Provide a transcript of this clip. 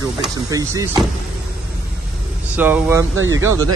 Bits and pieces. So there you go. The next